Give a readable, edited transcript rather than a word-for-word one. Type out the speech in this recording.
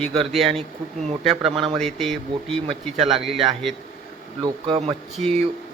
ही गर्दी आणि खूप मोठ्या प्रमाणामध्ये इथे बोटी मच्छीच्या लागलेल्या आहेत. लोक मच्छी.